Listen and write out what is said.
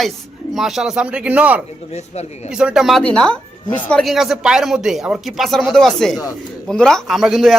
মাশাআল্লাহ, সামনে কি নর, কিন্তু মিসমার্কিং। পিছনেরটা মাদি না? মিসমার্কিং আছে পায়ের মধ্যে, আবার কি পাশার মধ্যেও আছে। বন্ধুরা, আমরা কিন্তু।